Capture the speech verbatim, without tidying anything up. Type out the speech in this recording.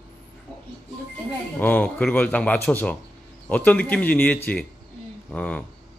어, 이- 이렇게? 어, 그걸 딱 맞춰서. 어떤 느낌인지 이해했지? 응. 어.